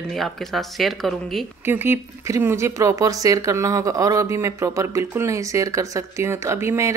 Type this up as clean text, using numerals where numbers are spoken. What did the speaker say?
आपके साथ शेयर करूंगी, क्योंकि फिर मुझे प्रॉपर शेयर करना होगा और अभी मैं प्रॉपर बिल्कुल नहीं शेयर कर सकती हूँ। तो अभी मैं।